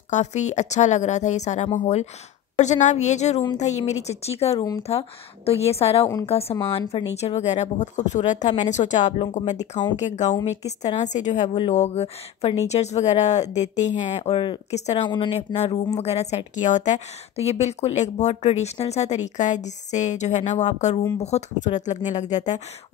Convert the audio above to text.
काफ़ी अच्छा लग रहा था ये सारा माहौल। और जनाब ये जो रूम था ये मेरी चच्ची का रूम था, तो ये सारा उनका सामान फर्नीचर वगैरह बहुत खूबसूरत था। मैंने सोचा आप लोगों को मैं दिखाऊं कि गांव में किस तरह से जो है वो लोग फर्नीचर्स वगैरह देते हैं और किस तरह उन्होंने अपना रूम वगैरह सेट किया होता है। तो ये बिल्कुल एक बहुत ट्रेडिशनल सा तरीका है जिससे जो है ना वो आपका रूम बहुत खूबसूरत लगने लग जाता है।